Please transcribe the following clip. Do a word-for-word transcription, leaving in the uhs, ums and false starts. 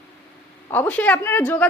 অবশ্যই আপনারা যোগাযোগ।